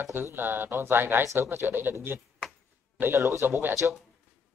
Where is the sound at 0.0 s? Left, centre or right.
Right.